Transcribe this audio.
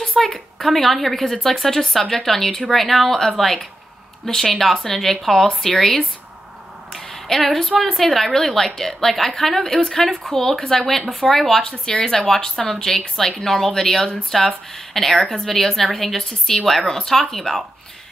Just like coming on here because it's like such a subject on YouTube right now of like the Shane Dawson and Jake Paul series. And I just wanted to say that I really liked it. Like it was kind of cool because I went, before I watched the series, I watched some of Jake's like normal videos and stuff and Erica's videos and everything just to see what everyone was talking about.